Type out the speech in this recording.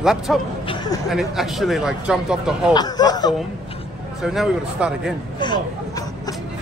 Laptop, and it actually like jumped off the whole platform. So now we've got to start again.